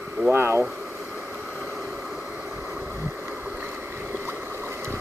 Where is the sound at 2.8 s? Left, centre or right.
Right.